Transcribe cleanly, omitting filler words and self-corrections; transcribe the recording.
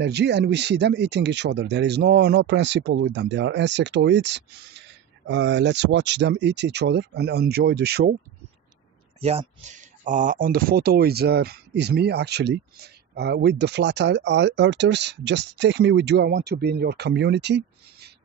Energy, and we see them eating each other. There is no principle with them. They are insectoids. Let's watch them eat each other and enjoy the show. Yeah, on the photo is me actually, with the flat earthers. Just take me with you. I want to be in your community.